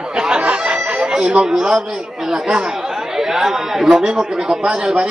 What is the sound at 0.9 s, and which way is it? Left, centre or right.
Music, right.